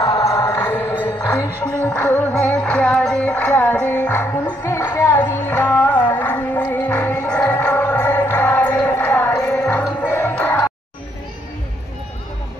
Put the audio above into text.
कृष्ण तो है प्यारे प्यारे, उनसे प्यारी राधे।